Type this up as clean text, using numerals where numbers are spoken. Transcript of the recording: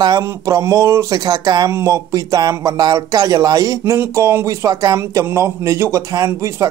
មប្រមូលសិក្ខាកាមមកពីតាមបណ្ដាលការិយាល័យនិងកងវិស្វកម្មចំណុះនាយកដ្ឋានវិស្វ